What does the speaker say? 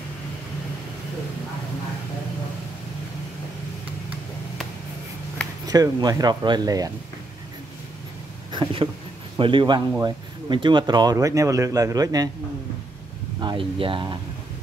ឈើមួយរាប់រយលាន មកលឺវាំងមួយមិនជួមកត្ររួចណែបើលើកឡើងរួចណែអាយ៉ា។